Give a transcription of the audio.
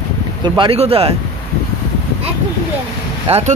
তোর বাড়ি কোথায়? এত।